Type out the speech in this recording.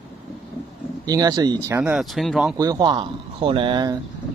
应该是以前的村庄规划，后来。